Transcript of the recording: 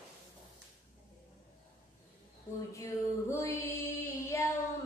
Wujuhu.